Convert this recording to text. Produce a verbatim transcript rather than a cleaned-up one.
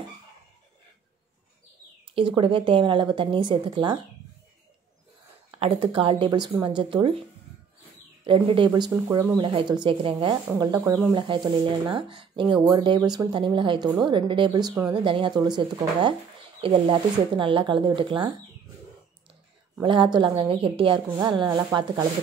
இது கூடவே தேவையான அளவு தண்ணியும் சேர்த்துக்கலாம். அடுத்து கால் டேபிள் ஸ்பூன் மஞ்சத்தூள், ரெண்டு டேபிள் ஸ்பூன் குழம்பு மிளகாய்த்தூள் சேர்க்குறேங்க. உங்கள்கிட்ட குழம்பு மிளகாய்த்தூள் இல்லைன்னா நீங்கள் ஒரு டேபிள் ஸ்பூன் தனி மிளகாய்த்தூளும் ரெண்டு டேபிள் ஸ்பூன் வந்து தனியாத்தூளும் சேர்த்துக்கோங்க. இது எல்லாத்தையும் சேர்த்து நல்லா கலந்து விட்டுக்கலாம். மிளகாத்தூள் அங்கங்கே கெட்டியாக இருக்குங்க, அதனால் நல்லா பார்த்து கலந்து.